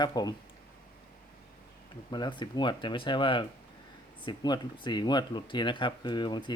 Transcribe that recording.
ครับผม หลุดมาแล้ว10งวด แต่ไม่ใช่ว่า10งวด4งวดหลุดทีนะครับ คือบางที